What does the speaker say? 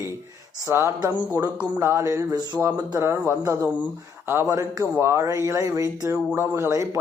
சிரார்த்தம் கொடுக்கும் நாளில் விஸ்வாமித்திரர் வந்ததும் அவருக்கு வாழை இலை வைத்து உணவுகளை